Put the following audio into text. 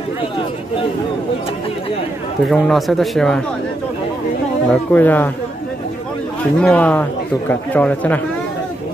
Từ trong nó sẽ tới mà lỡ cô ya chỉ mua tụ cả cho là thế nào.